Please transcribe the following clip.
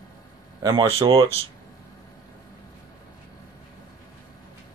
And my shorts.